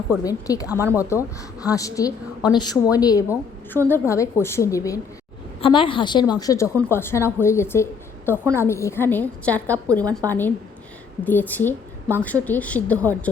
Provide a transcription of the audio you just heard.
করবেন, ঠিক আমার মতো হাঁসটি অনেক সময় নিয়ে এবং সুন্দরভাবে কষিয়ে নেবেন। আমার হাঁসের মাংস যখন কষানো হয়ে গেছে তখন আমি এখানে 4 কাপ পরিমাণ পানি দিয়েছি মাংসটি সিদ্ধ হওয়ার জন্য।